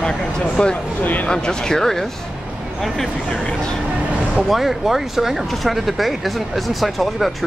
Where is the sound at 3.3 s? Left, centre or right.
Centre.